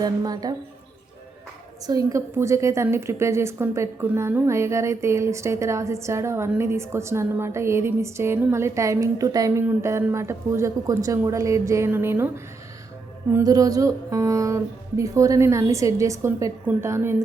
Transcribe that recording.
అనమాట. సో ఇంకా పూజకైతే అన్నీ ప్రిపేర్ చేసుకొని పెట్టుకున్నాను. అయ్యగారు అయితే ఏ లిస్ట్ అయితే రాసిచ్చాడో అవన్నీ తీసుకొచ్చిన అనమాట. ఏది మిస్ చేయను. మళ్ళీ timing to timing ఉంటుంది అనమాట. పూజకు కొంచెం కూడా లేట్ చేయను నేను. ముందు రోజు బిఫోరే నేను అన్నీ సెట్ చేసుకొని పెట్టుకుంటాను.